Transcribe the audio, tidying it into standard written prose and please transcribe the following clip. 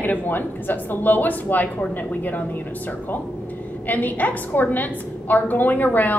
-1, because that's the lowest y coordinate we get on the unit circle. And the x coordinates are going around.